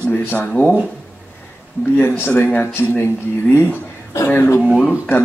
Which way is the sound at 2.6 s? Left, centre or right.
Left.